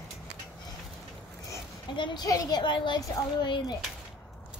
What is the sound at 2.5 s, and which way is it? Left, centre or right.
A child's voice, left.